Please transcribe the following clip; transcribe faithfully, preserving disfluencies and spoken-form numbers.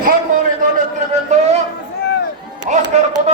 সম্মানিত নেতৃবৃন্দ, আজকের।